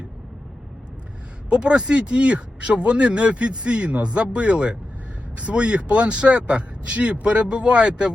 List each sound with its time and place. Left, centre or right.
1.5 s speech: right